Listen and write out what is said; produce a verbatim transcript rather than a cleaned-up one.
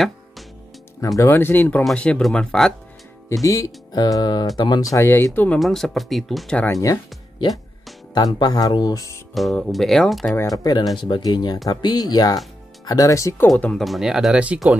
Nah, mudah-mudahan di sini informasinya bermanfaat. Jadi eh, teman saya itu memang seperti itu caranya ya, tanpa harus eh, U B L, T W R P dan lain sebagainya. Tapi ya ada resiko teman-teman ya, ada resiko.